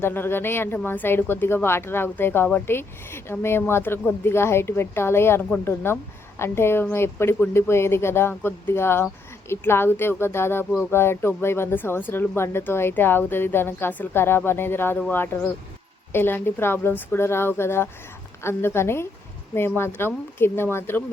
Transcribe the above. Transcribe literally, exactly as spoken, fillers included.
అన్నారు కానీ అంటే మా సైడ్ కొద్దిగా వాటర్ ఆగుతాయి కాబట్టి మేము మాత్రం కొద్దిగా హైట్ పెట్టాలి అనుకుంటున్నాం. అంటే ఎప్పటికి ఉండిపోయేది కదా, కొద్దిగా ఇట్లా ఆగితే ఒక దాదాపు ఒక తొంభై వంద సంవత్సరాలు బండతో అయితే ఆగుతుంది. దానికి అసలు ఖరాబ్ అనేది రాదు, వాటర్ ఎలాంటి ప్రాబ్లమ్స్ కూడా రావు కదా. అందుకని మేము మాత్రం కింద మాత్రం.